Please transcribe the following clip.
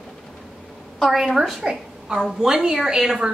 Our anniversary. Our 1 year anniversary.